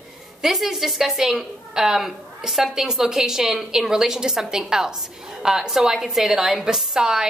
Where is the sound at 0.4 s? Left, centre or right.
Centre.